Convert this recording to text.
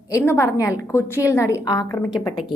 എന്ന് പറഞ്ഞാൽ കൊച്ചിയിൽ നടി ആക്രമിക്കപ്പെട്ട.